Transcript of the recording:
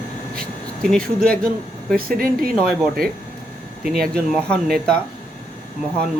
তিনি শুধু একজন প্রেসিডেন্টই নয় বটে, তিনি একজন মহান নেতা, মহান।